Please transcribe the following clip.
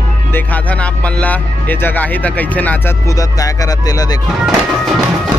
देखाथन आप मन ला ये जगह ही त कैसे नाचत कूदत काय करत तेला देखा।